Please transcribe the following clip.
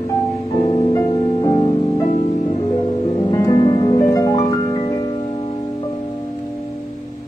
(no speech)